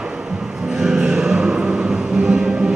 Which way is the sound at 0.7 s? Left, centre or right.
Centre.